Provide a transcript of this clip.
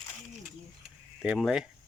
เต็มเลย